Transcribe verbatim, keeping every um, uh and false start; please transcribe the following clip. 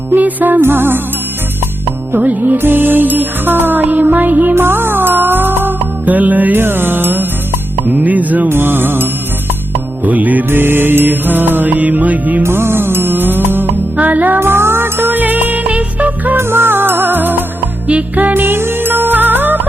నిజమా తొలిరేయి హాయి మహిమా. కలయా నిజమా తొలిరేయి హాయి మహిమా. అలవాటు లేని సుఖమా ఇక నిన్ను.